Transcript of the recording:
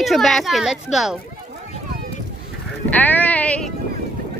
Get your basket. Let's go. All right.